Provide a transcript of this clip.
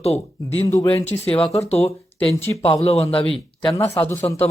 दीनदुबळ्यांची सेवा करतो त्यांची पावलं वंदावी, त्यांना साधू संत.